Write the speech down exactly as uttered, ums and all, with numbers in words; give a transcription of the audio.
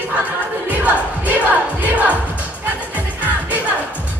ความรักคือ river river river.